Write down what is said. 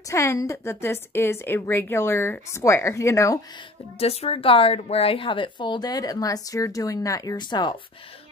Pretend that this is a regular square, you know? Disregard where I have it folded unless you're doing that yourself.